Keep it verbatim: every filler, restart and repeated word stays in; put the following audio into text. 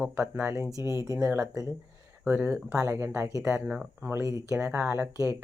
മുപ്പത്തിനാല് ഇഞ്ച് വീതി നീളത്തിൽ ഒരു പലക ഉണ്ടാക്കി തരണം. നമ്മൾ ഇരിക്കണ കാലൊക്കെ ആയിട്ട്.